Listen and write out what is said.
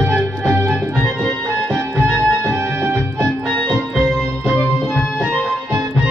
(no speech)